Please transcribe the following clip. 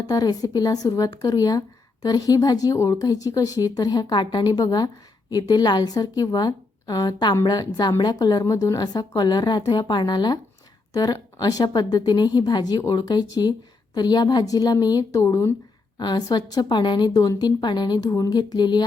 आता रेसिपीला सुरुवात करूया. तर ही भाजी ओळखायची कशी, तर ह्या काटाने बघा, इथे लालसर किंवा तांबडा जांभळ्या कलरमधून असा कलर राहतो या पानाला. तर अशा पद्धतीने ही भाजी ओळखायची. तर या भाजीला मी तोडून स्वच्छ पाण्याने 2-3 पाण्याने धुवून घेतलेली.